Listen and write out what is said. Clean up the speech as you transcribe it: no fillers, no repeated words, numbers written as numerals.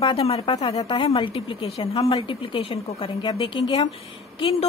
बाद हमारे पास आ जाता है मल्टीप्लिकेशन। हम मल्टीप्लिकेशन को करेंगे। अब देखेंगे हम किन दो